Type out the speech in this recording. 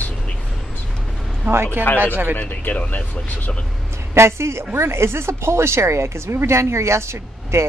Absolutely. Oh, I can't imagine. Highly recommend it. Get it on Netflix or something. Now, I see. Is this a Polish area? Because we were down here yesterday.